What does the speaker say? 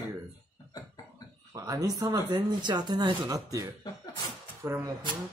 兄様全日当てないとなっていう。これもう本